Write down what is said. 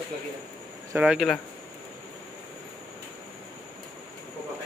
Satu lagi lah.